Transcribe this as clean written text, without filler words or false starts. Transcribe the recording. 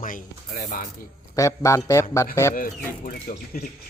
ใหม่ อะไรบานพี่ แป๊บบานแป๊บบานแป๊บ เออพี่พูดให้จบพี่